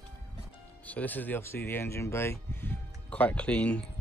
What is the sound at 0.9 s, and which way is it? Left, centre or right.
Speech, left.